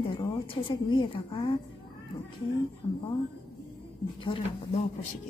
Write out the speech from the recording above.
대로 채색 위에다가 이렇게 한번 결을 한번 넣어 보시기.